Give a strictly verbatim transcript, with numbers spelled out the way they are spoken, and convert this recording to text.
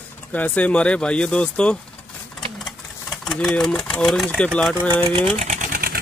कैसे हमारे भाई दोस्तों जी, हम ऑरेंज के प्लाट में आए हुए हैं।